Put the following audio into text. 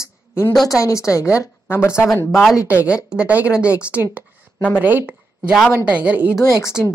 Indo Chinese tiger. Number 7 Bali tiger. இந்த tiger வந்து extinct. Number 8 Javan tiger. இதுவும் extinct.